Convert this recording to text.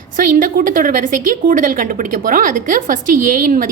So இந்த கூட்டுத்தொடர் வரிசைக்கு கூடுதல் கண்டுபிடிக்க போகிறோம். அதுக்கு ஃபஸ்ட்டு ஏயின் மதிப்பு.